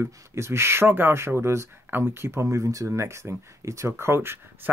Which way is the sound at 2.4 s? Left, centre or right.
Right.